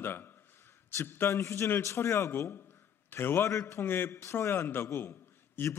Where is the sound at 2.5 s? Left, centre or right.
Left.